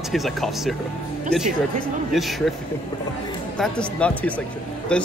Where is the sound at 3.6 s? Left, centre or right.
Centre.